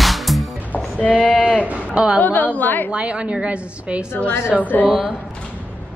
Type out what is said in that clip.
Sick. Oh, I love the light on your guys' face. It looks so cool.